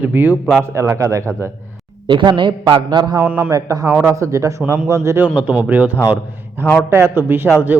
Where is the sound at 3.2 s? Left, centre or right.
Right.